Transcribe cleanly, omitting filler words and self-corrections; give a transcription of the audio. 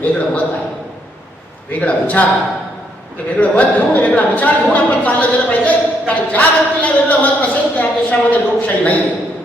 वेगळं मत आहे, वेगळा विचार आहे. ते वेगळं मत घेऊन, वेगळा विचार घेऊन आपण चाललं गेलं पाहिजे, कारण ज्या व्यक्तीला वेगळं मत नसेल त्या देशामध्ये लोकशाही नाही.